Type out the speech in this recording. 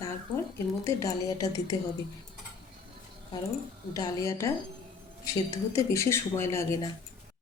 তারপর এর মধ্যে ডালিয়াটা দিতে হবে, কারণ ডালিয়াটা সেদ্ধ হতে বেশি সময় লাগে না।